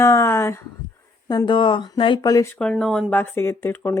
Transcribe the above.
ನಂದು ನೈಲ್ ಪಾಲಿಷ್ಗಳನ್ನೂ ಒಂದು ಬಾಕ್ಸಿಗೆ ಎತ್ತಿಟ್ಕೊಂಡಿದ್ದೀನಿ.